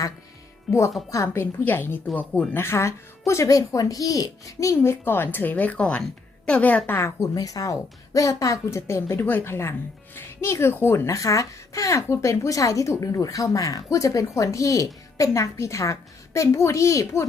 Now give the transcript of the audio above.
ก บวกกับความเป็นผู้ใหญ่ในตัวคุณนะคะคุณจะเป็นคนที่นิ่งไว้ก่อนเฉยไว้ก่อน แต่แววตาคุณไม่เศร้า แววตาคุณจะเต็มไปด้วยพลัง นี่คือคุณนะคะ ถ้าหากคุณเป็นผู้ชายที่ถูกดึงดูดเข้ามา คุณจะเป็นคนที่เป็นนักพิทักษ์ เป็นผู้ที่พูด